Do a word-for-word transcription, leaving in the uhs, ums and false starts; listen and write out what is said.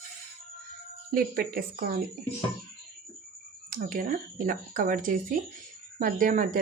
Lid పెట్టేసుకోవాలి, ఓకేనా? ఇలా కవర్ చేసి మధ్య మధ్య.